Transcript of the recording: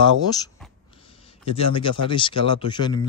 Πάγος, γιατί αν δεν καθαρίσεις καλά το χιόνι.